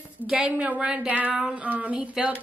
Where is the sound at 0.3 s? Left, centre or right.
Right.